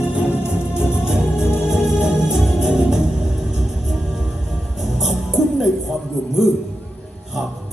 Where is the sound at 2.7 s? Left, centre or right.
Right.